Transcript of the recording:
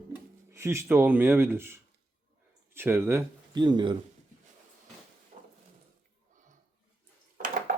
Hiç de olmayabilir. İçeride bilmiyorum.